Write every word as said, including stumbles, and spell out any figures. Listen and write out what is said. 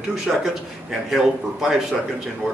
Two seconds and held for five seconds in order.